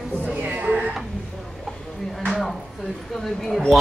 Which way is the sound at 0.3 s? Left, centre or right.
Right.